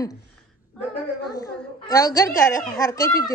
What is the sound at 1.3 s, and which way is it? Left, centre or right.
A child's voice, centre.